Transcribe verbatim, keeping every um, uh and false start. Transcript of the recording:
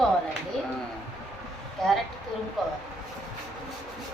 కోవాలండి. Carrot తురుముకోవాలి.